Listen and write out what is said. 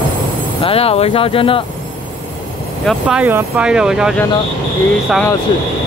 来了，微笑间的，要掰有人掰的微笑间的，132次。